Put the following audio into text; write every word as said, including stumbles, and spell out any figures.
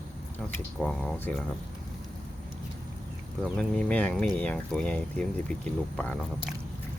เอาสิกรองออกสิละครับ เพื่อมันมีแมงมีอหย่างตัวใหญ่ที่มันสิไปกินลูกปลาเนาะครับ